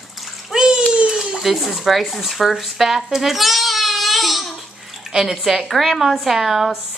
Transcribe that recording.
Whee! This is Bryson's first bath in its sink, and it's at Grandma's house.